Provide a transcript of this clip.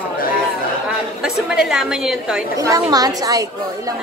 Basta malalaman niyo yun to in the coming Ilang months, Aiko? Ilang